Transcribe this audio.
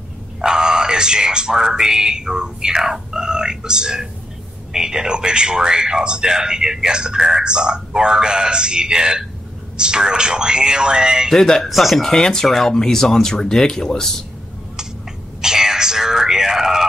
Is James Murphy, who, you know, he did Obituary, Cause of Death. He did guest appearance on Gorguts. He did Spiritual Healing. Dude, that fucking Cancer album he's on's ridiculous. Cancer, yeah.